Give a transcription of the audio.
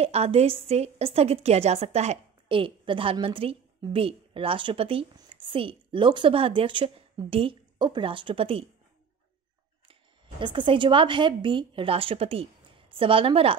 आदेश से स्थगित किया जा सकता है? ए प्रधानमंत्री, बी राष्ट्रपति, सी लोकसभा अध्यक्ष, डी उपराष्ट्रपति। इसका सही जवाब है बी राष्ट्रपति। सवाल नंबर 8।